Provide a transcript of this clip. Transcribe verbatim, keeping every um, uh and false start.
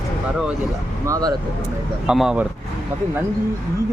ಪರವಾಗಿಲ್ಲ, ಮಹಾಭಾರತ ತುಂಬ ಇದೆ. ಮಹಾಭಾರತ. ಮತ್ತು ನನಗೆ ಈಗ.